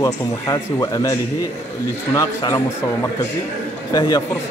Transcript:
وطموحاته وأماله لتناقش على مستوى مركزي، فهي فرصة.